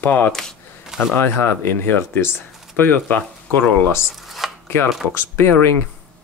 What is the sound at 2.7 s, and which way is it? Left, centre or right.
Speech, left.